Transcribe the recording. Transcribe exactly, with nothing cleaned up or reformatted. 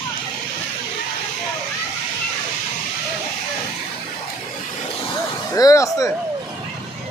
এ আসতে।